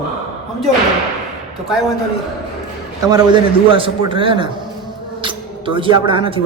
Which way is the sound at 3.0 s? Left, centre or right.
Centre.